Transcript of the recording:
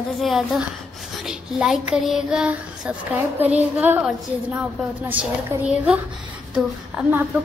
ज़्यादा से ज़्यादा लाइक करिएगा, सब्सक्राइब करिएगा और जितना हो पाए उतना शेयर करिएगा। तो अब मैं आप लोग।